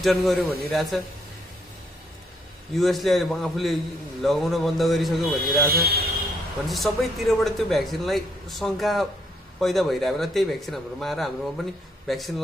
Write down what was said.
Return गर्यो भनिरहेछ। युएसले अहिले आफूले लगाउन बन्द गरिसक्यो भनिरहेछ। भनेपछि सबैतिरबाट त्यो भ्याक्सिनलाई शङ्का पैदा भइरहेको बेला त्यही भ्याक्सिन हाम्रोमा आएर हाम्रोमा पनि भ्याक्सिन।